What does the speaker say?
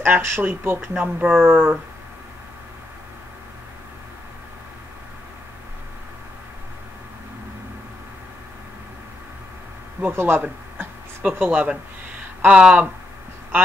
Actually book 11. It's book 11. I